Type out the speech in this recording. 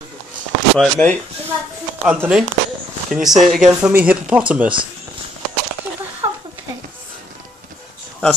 Right, mate. Anthony, can you say it again for me? Hippopotamus. Hippopotamus. That's